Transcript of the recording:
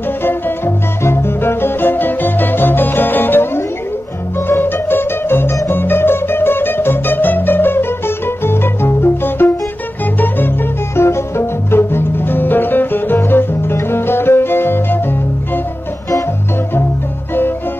(no speech)